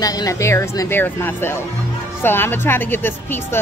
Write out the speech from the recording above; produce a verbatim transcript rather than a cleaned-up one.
Nothing embarrass and embarrass myself. So I'm gonna try to get this piece of.